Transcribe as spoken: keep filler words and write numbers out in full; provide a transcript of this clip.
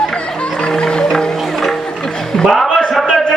बाबा शब्दाच्या.